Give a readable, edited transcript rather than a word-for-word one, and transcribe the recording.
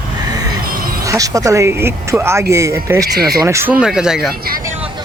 হাসপাতালে একটু আগে একটা রেস্টুরেন্ট আছে, অনেক সুন্দর একটা জায়গা।